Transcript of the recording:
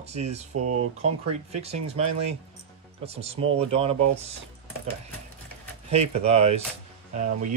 Is for concrete fixings mainly. Got some smaller Dynabolts. Got a heap of those. We